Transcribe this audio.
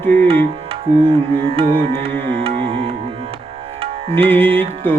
ফুল বনে। নিত্য।